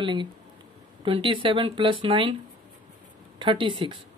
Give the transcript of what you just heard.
लेंगे 27 प्लस 9 36।